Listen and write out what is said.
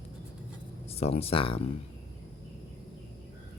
23